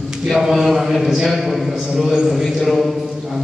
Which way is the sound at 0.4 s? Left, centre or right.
Centre.